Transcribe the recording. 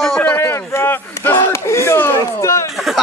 Your hand, bro. No. It's done.